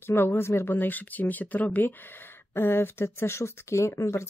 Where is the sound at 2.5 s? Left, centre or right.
Left.